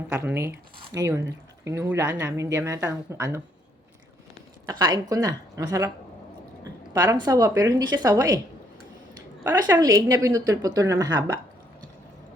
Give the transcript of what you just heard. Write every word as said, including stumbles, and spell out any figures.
Karne. Ngayon, hinuhulaan namin, hindi namin natanong kung ano. Nakain ko na. Masarap. Parang sawa, pero hindi siya sawa eh. Para siyang liig na pinutol-putol na mahaba.